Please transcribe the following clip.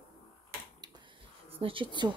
Значить, цього.